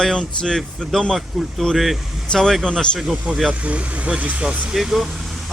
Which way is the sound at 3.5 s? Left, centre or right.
Right.